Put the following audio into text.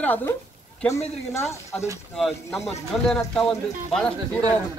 ಅದು ಕೆಮ್ಮಿದ್ರಿಗಿನ ಅದು ನಮ್ಮ ಜೊಲ್ಲೆ ಏನತ್ತ ಒಂದು ಬಹಳಷ್ಟು ದೂರ ಹೋಗುತ್ತೆ.